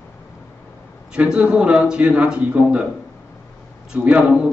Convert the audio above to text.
全字库呢，其实它提供的主要的目。